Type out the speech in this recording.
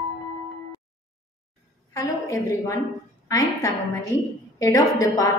Hello everyone, I am Thangamani, Head of Department.